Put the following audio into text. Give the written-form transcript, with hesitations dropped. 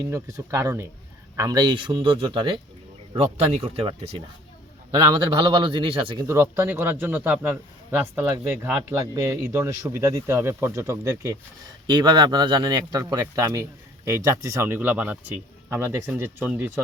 বিভিন্ন কিছু কারণে আমরা এই সৌন্দর্যটারে রপ্তানি করতে পারতেছি না। কারণ আমাদের ভালো ভালো জিনিস আছে, কিন্তু রপ্তানি করার জন্য তো আপনার রাস্তা লাগবে, ঘাট লাগবে, এই ধরনের সুবিধা দিতে হবে পর্যটকদেরকে। এইভাবে আপনারা জানেন একটার পর একটা আমি এই যাত্রী ছাউনিগুলো বানাচ্ছি। আপনারা দেখছেন যে চণ্ডীচর।